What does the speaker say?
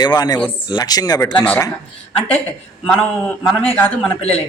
సేవ అనే లక్ష్యంగా పెట్టుకున్నారా? అంటే మనమే కాదు, మన పిల్లలే.